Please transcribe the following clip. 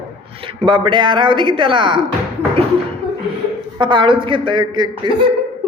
बाबड्या, राहू दे की त्याला, हळूच घेतो एक एक पीस.